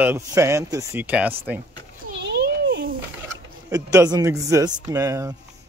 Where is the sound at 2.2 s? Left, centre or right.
Right.